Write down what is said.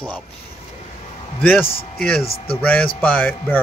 This is the Raspberry.